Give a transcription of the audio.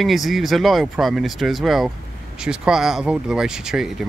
Thing is, he was a loyal Prime Minister as well. She was quite out of order the way she treated him.